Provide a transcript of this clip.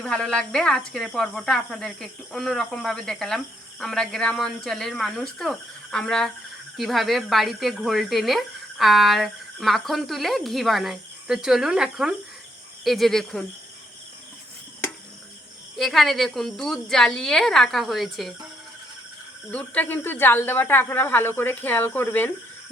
ভালো লাগবে। আজকের পর্বটা আপনাদেরকে একটু অন্যরকমভাবে দেখালাম। আমরা গ্রাম অঞ্চলের মানুষ তো, আমরা কিভাবে বাড়িতে ঘোল টেনে আর মাখন তুলে ঘি বানাই। তো চলুন এখন এই যে দেখুন, এখানে দেখুন দুধ জ্বালিয়ে রাখা হয়েছে। দুধটা কিন্তু জাল দেওয়াটা আপনারা ভালো করে খেয়াল করবেন।